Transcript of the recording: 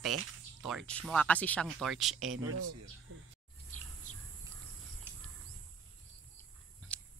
Te? Torch. Mukha kasi siyang torch eh, no? Torch.